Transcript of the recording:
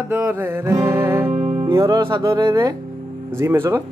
চাদৰেৰে, নিয়ৰৰ চাদৰেৰে, জি মেজৰত।